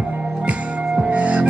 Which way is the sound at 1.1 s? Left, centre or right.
Right.